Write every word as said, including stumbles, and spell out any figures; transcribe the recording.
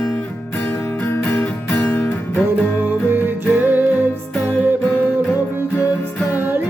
Bo nowy dzień wstaje, bo nowy dzień wstaje.